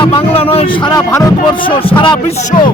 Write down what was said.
বাংলা নয়, সারা ভারতবর্ষ, সারা বিশ্ব।